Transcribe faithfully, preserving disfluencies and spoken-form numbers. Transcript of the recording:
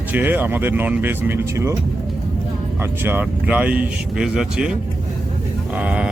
হচ্ছে আমাদের non veg মিল ছিল। আচ্ছা, ড্রাই ভেজ আছে। আর।